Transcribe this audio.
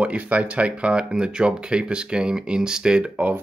If they take part in the JobKeeper scheme instead of